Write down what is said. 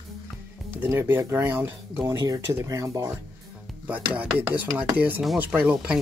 And then there'd be a ground going here to the ground bar. But I did this one like this, and I'm going to spray a little paint.